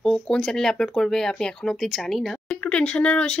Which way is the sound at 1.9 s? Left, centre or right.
Centre.